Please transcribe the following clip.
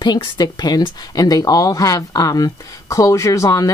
Pink Stick Pens, and they all have closures on them.